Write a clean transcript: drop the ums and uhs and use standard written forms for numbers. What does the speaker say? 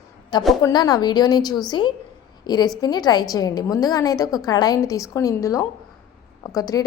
తప్పకుండా నా వీడియోని చూసి ఈ రెసిపీని ట్రై చేయండి. ముందుగానైతే ఒక కడాయిని తీసుకొని ఇందులో ఒక 3.